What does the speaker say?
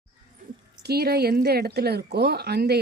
கீரை எந்த இடத்துல இருக்கோ அந்த